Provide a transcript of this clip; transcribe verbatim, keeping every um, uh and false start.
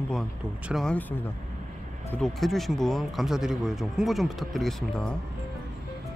한번 또 촬영하겠습니다. 구독해주신 분 감사드리고요. 좀 홍보 좀 부탁드리겠습니다.